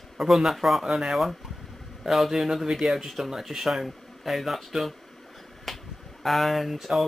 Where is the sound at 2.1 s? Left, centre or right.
Centre.